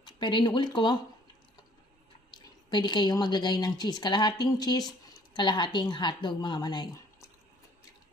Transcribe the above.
Pero inuulit ko, pwede kayong maglagay ng cheese. Kalahating cheese, kalahating hotdog, mga manay.